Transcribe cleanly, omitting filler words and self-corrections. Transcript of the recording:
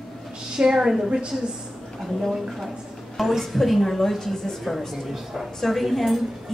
Share in the riches of knowing Christ. Always putting our Lord Jesus first, serving Him.